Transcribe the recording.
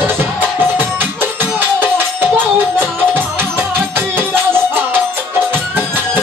পাওনা বাকির আশা।